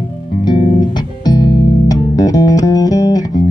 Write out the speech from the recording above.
(no speech)